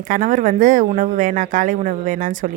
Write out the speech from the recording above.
கணவர் வந்து உணவு வேணாம், காலை உணவு வேணான்னு சொல்லி.